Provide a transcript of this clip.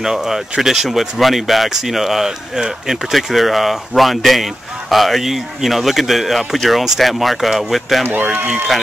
Tradition with running backs, in particular Ron Dayne. Are you looking to put your own stamp mark with them, or you kind